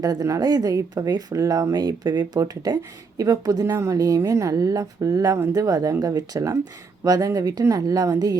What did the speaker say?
இதை இப்போவே ஃபுல்லாமே இப்போவே போட்டுட்டேன். இப்போ புதினா மல்லியுமே நல்லா ஃபுல்லாக வந்து வதங்க விட்டுடலாம். வதங்க விட்டு நல்லா வந்து.